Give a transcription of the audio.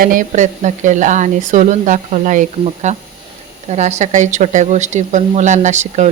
त्याने प्रयत्न केला आणि सोलून दाखवला एक मका. तर अशा काही छोट्या गोष्टी पण मुलांना शिकवल्या.